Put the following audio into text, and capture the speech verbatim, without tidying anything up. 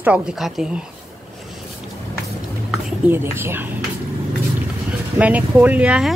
Stock दिखाती हूँ। ये देखिए मैंने खोल लिया है।